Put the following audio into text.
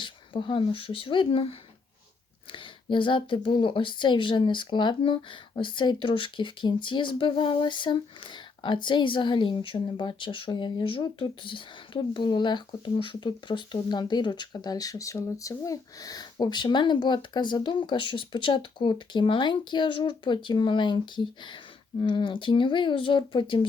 Погано щось видно. В'язати було ось цей вже не складно, ось цей трошки в кінці збивалася, а цей взагалі нічого не бачить, що я в'яжу. Тут було легко, тому що тут просто одна дирочка, далі все лицевою. В общем, в мене була така задумка, що спочатку такий маленький ажур, потім маленький тіньовий узор, потім.